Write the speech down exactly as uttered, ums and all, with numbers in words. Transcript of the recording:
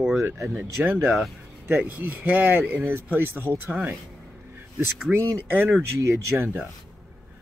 An agenda that he had in his place the whole time. This green energy agenda.